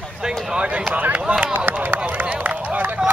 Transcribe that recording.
精彩精彩。